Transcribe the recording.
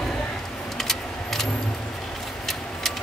(no speech)